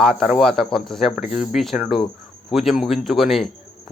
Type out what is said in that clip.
ఆ తరువాత కొంతసేపటికి విభీషణుడు పూజ ముగించుకొని.